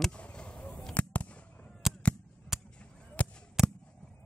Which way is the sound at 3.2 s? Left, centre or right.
Centre.